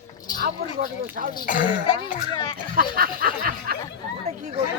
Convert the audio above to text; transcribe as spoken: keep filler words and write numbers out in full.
Offer கோட்டைக்கு சாப்பிட்டு.